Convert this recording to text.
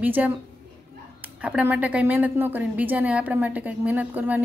બીજા આપણા માટે કંઈ મહેનત ન કરીને બીજાને આપણા માટે કંઈક મહેનત કરવાની.